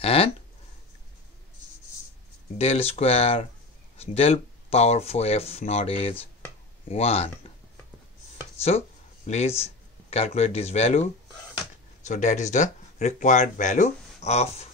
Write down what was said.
And del square del power 4 f naught is 1. So please calculate this value. So that is the required value of.